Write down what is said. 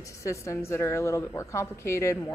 Systems that are a little bit more complicated, more